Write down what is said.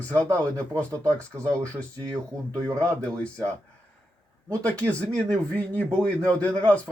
Згадали, не просто так сказали, що з цією хунтою радилися. Ну, такі зміни в війні були не один раз.